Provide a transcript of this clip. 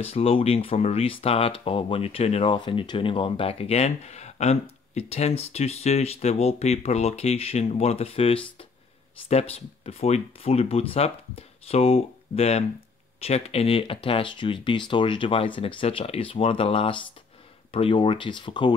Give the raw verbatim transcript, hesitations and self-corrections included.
It's loading from a restart or when you turn it off and you're turning on back again. Um, it tends to search the wallpaper location one of the first steps before it fully boots up. So the check any attached U S B storage device and et cetera is one of the last priorities for Kodi.